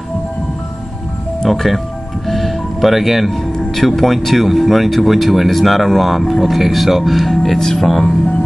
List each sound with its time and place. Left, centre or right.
1.5 s speech: centre
7.4 s speech: centre